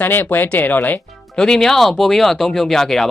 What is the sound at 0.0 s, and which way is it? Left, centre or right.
Speech, left.